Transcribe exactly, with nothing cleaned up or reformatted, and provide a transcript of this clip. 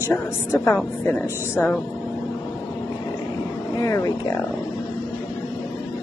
Just about finished, so okay, here we go.